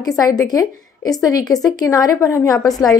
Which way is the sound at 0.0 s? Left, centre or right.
Left.